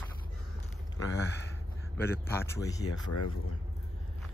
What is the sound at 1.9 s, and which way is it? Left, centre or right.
Speech, centre.